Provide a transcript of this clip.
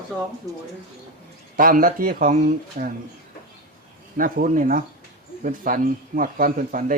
20 ตามลัทธิของ น้าพุนนี่เนาะเพิ่นฝันงวดก่อนเพิ่นฝันได้